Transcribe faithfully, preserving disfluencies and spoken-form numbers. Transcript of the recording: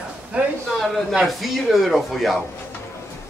Nee, naar, naar vier euro voor jou.